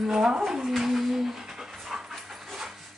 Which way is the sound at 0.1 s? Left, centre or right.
Centre.